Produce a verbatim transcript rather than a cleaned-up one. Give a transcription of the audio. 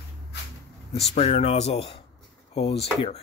The sprayer nozzle hose here.